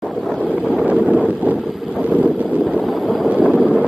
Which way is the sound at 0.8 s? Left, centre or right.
Right.